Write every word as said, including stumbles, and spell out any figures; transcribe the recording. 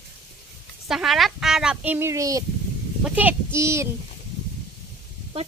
สหรัฐอาหรับเอมิเรตส์ประเทศจีน